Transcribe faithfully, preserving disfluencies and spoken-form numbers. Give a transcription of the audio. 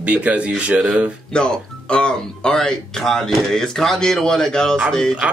Because you should have. No. Um. All right, Kanye. Is Kanye the one that got on stage? I'm,